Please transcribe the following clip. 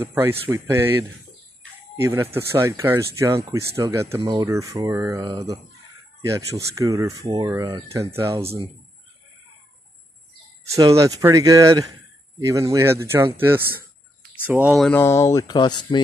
The price we paid, even if the sidecar's junk, we still got the motor for the actual scooter for 10,000. So that's pretty good. Even we had to junk this. So all in all, it cost me.